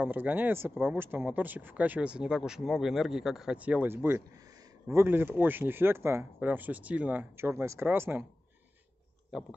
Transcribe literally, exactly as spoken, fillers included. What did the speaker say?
Он разгоняется, потому что моторчик вкачивается не так уж и много энергии, как хотелось бы. Выглядит очень эффектно, прям все стильно, черное с красным. Я